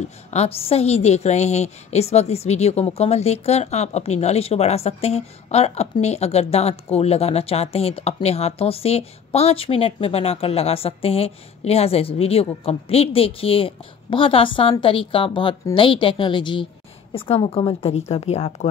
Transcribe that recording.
आप सही देख रहे हैं। इस वक्त इस वीडियो को मुकम्मल देखकर आप अपनी नॉलेज को बढ़ा सकते हैं और अपने अगर दांत को लगाना चाहते हैं तो अपने हाथों से 5 मिनट में बनाकर लगा सकते हैं। लिहाजा इस वीडियो को कंप्लीट देखिए। बहुत आसान तरीका, बहुत नई टेक्नोलॉजी, इसका मुकम्मल तरीका भी आपको।